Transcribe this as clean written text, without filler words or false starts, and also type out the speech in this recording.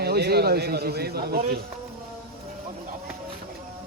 ওই সেই।